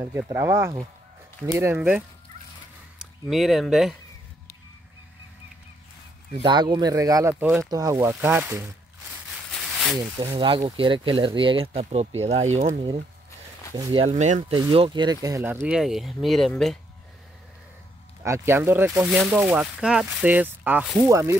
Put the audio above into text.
El que trabajo. Miren, ve. Miren, ve. Dago me regala todos estos aguacates. Y entonces Dago quiere que le riegue esta propiedad. Yo, miren. Especialmente yo quiere que se la riegue. Miren, ve. Aquí ando recogiendo aguacates. Ajúa, miren.